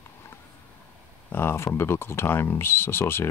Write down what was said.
From biblical times associated